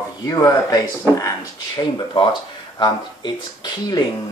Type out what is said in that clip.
Ewer, basin and chamber pot. It's Keeling